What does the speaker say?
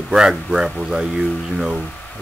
Groggy grapples I use, you know,